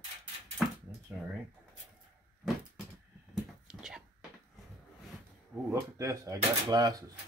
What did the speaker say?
That's all right. Ooh, look at this. I got glasses.